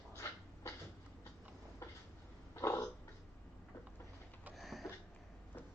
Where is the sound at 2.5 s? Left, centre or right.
Left.